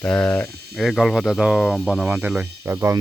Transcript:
Te ei golpo dedon Bono Bhante loi. Te gol.